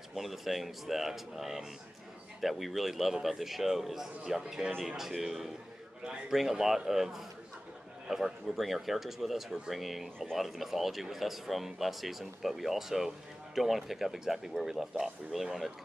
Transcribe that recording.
One of the things that we really love about this show is the opportunity to bring a lot of our, we're bringing our characters with us, we're bringing a lot of the mythology with us from last season, but we also don't want to pick up exactly where we left off. We really want to